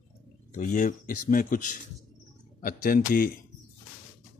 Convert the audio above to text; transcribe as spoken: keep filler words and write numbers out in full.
तो ये इसमें कुछ अत्यंत ही।